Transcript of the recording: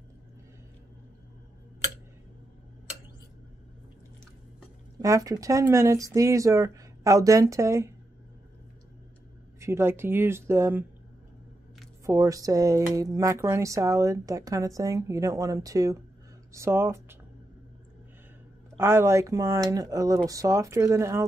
After 10 minutes, these are al dente. If you'd like to use them for, say, macaroni salad, that kind of thing. You don't want them too soft. I like mine a little softer than al